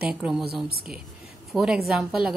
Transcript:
हैं क्रोमोसोम्स के। For example, अगर